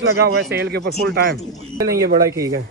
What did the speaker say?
लगा हुआ है सेल के ऊपर फुल टाइम। नहीं, ये बड़ा ही ठीक है।